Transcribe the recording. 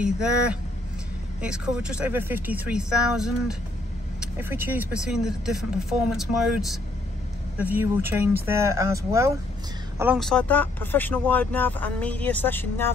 There, it's covered just over 53,000. If we choose between the different performance modes, the view will change there as well. Alongside that, professional wide nav and media session nav.